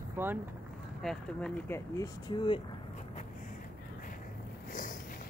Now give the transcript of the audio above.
Fun after when you get used to it.